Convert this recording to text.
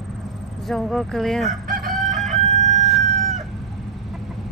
Zongo kele.